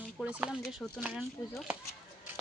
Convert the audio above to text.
করেছিলাম যে সত্যনারায়ণ পুজো।